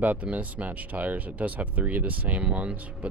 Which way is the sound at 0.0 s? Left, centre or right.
Right.